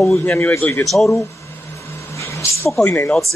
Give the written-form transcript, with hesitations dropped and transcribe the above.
Południa miłego i wieczoru. Spokojnej nocy.